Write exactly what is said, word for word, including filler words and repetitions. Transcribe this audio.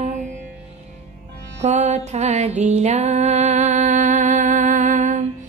কথা দিলাম।